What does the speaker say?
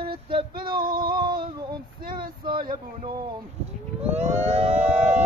تبنو ام سیو سایه بونم.